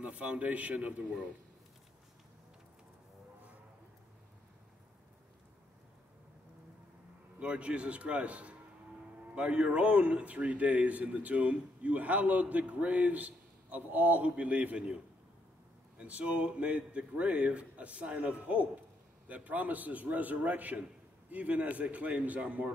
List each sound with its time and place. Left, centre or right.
0.0 s a man's voice: centre
7.3 s a man's voice: centre
16.0 s a man's voice: centre